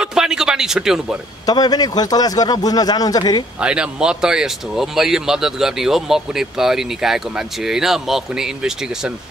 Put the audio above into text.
पानीको पानी छुट्याउनु पर्यो। तपाईँ पनि खोज तलास गर्न बुझ्न जानुहुन्छ फेरि? होइन, म त यस्तो हो, मैले मद्दत गर्ने हो, म कुनै प्रहरी निकायको मान्छे होइन, म कुनै इन्भेस्टिगेसन।